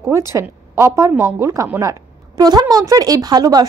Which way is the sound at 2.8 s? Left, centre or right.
Right.